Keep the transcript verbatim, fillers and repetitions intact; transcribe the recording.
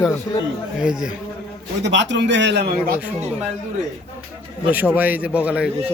এই যে ওই তো বাথরুম দেখে এলাম আমি, বাথরুম তিন মাইল দূরে। সবাই এই যে বগালাগে গোসল।